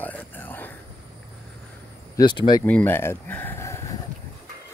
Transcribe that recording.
It now. Just to make me mad.